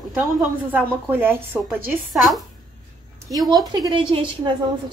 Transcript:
Então, vamos usar uma colher de sopa de sal. E o outro ingrediente que nós vamos